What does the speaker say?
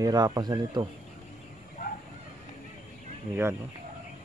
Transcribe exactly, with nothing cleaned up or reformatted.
Hirapan sa nito. Ayan, oh.